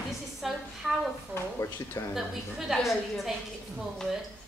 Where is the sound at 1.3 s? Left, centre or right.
Left.